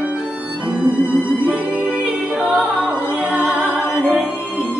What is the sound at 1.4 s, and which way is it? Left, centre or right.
Music, centre.